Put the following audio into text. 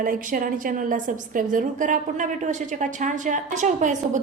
Like, share आणि चॅनलला subscribe जरूर करा. पुन्हा भेटू अशाच एका छानशा अशा उपायासोबत.